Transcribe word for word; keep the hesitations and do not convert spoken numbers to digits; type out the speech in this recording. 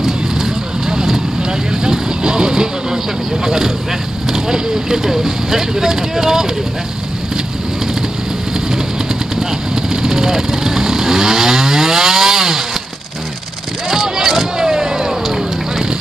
うまかったですね。あれ結構短縮できますからね、距離をね。